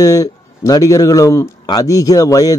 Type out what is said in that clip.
நடிகர்களும் அதிக வயது.